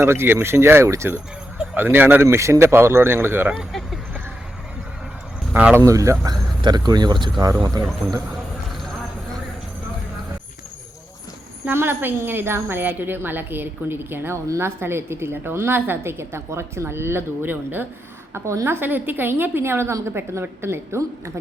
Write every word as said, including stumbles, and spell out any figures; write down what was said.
Energy mission ചായ കുടിച്ചത്. അതിന്റെയാണ് ഒരു മിഷന്റെ പവറിലൂടെ ഞങ്ങൾ കയറാൻ. ആളൊന്നുമില്ല, തിരക്കൊഴിഞ്ഞ് കുറച്ച് കാറ് മൊത്തം കിടപ്പുണ്ട്. നമ്മളപ്പോൾ ഇങ്ങനെ ഇതാ മലയാറ്റൂർ മല കയറിക്കൊണ്ടിരിക്കുകയാണ്. ഒന്നാം സ്ഥലം എത്തിയിട്ടില്ല കേട്ടോ. ഒന്നാം സ്ഥലത്തേക്ക് എത്താൻ കുറച്ച് നല്ല ദൂരമുണ്ട്. അപ്പോൾ ഒന്നാം സ്ഥലം എത്തിക്കഴിഞ്ഞാൽ പിന്നെ അവിടെ നമുക്ക് പെട്ടെന്ന് പെട്ടെന്ന് എത്തും. അപ്പം.